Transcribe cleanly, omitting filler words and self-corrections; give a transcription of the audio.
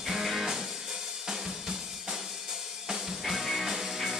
(no speech)